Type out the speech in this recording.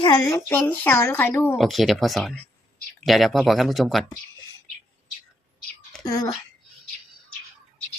ทำไม่เป็นสอนขอดู โอเคเดี๋ยวพ่อสอน เดี๋ยวพ่อบอกท่านผู้ชมก่อน อืม